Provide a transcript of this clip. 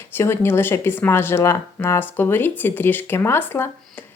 Сьогодні лише підсмажила на сковорідці трішки масла.